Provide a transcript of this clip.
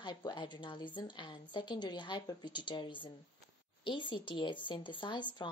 hypoadrenalism and secondary hyperpituitarism. ACTH synthesized from